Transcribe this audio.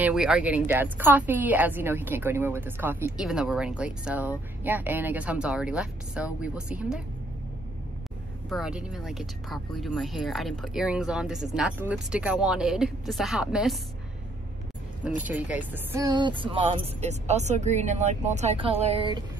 And we are getting Dad's coffee. As you know, he can't go anywhere with his coffee, even though we're running late. So yeah, and I guess Humza already left, so we will see him there. Bro, I didn't even like get to properly do my hair. I didn't put earrings on. This is not the lipstick I wanted. This is a hot mess. Let me show you guys the suits. Mom's is also green and like multicolored.